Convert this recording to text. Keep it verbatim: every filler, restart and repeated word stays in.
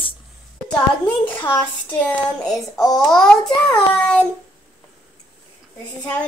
Dogman costume is all done. This is how it